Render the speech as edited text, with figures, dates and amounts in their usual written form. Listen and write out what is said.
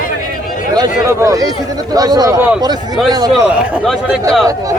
900 double, 900 double, 900, 900 টাকা।